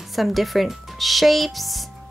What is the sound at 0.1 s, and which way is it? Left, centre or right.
Speech, centre.